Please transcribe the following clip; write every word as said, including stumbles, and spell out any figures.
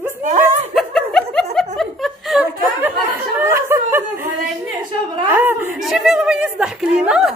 شوفي الرئيس ضحك لينا.